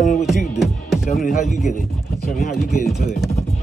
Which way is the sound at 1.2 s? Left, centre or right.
Left.